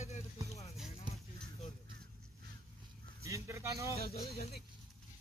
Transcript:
इंद्र कानो। जल्दी जल्दी।